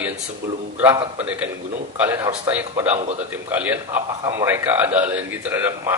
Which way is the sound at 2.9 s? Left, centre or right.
Centre.